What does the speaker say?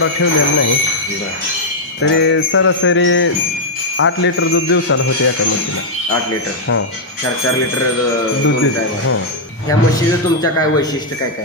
ठेवलेलं नाही. तरी सरासरी 8 लिटर दूध दिवसाला होते एका म्हशीला. 8 लिटर? हां. 4-4 लिटर दूध देते. हां. ह्या म्हशीचं तुमच्या काय वैशिष्ट्य काय काय?